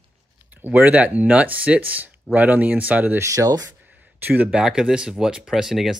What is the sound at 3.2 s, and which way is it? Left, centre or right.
Speech, right.